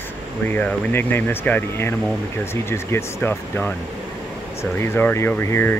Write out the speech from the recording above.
We nicknamed this guy the Animal because he just gets stuff done. So he's already over here.